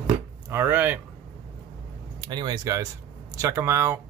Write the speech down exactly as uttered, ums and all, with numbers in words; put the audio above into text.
All right. Anyways, guys, check them out.